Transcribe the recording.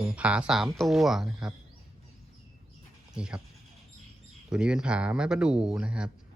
ผา3ตัวนะครับ นี่ครับ ตัวนี้เป็นผาไม้ประดู่นะครับ